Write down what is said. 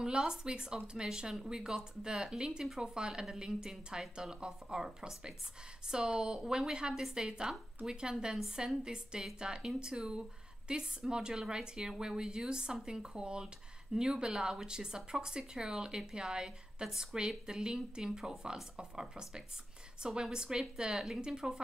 Last week's automation, we got the LinkedIn profile and the LinkedIn title of our prospects. So when we have this data, we can then send this data into this module right here, where we use something called Newbula, which is a proxy curl API that scrape the LinkedIn profiles of our prospects. So when we scrape the LinkedIn profile